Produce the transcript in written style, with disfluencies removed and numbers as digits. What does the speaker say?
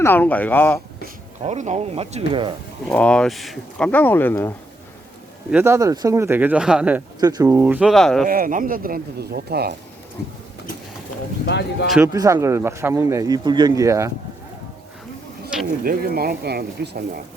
나오는 거 아이가? 가을에 나오는 거 맞지 그래? 와씨, 깜짝 놀랐네. 여자들 석류 되게 좋아하네. 저 줄서가 예, 남자들한테도 좋다. 저 비싼 걸 막 사먹네, 이 불경기에. 비싼 거 4개 10,000원밖에 안 하는데 비싸냐?